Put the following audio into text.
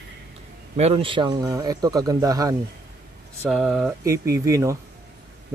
Meron siyang, ito kagandahan sa APV, no?